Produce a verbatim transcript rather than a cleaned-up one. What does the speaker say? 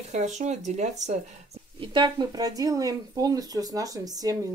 Хорошо отделяться. Итак, мы проделаем полностью с нашим всем.